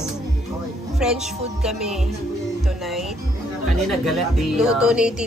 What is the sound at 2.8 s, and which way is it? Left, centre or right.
Music, centre.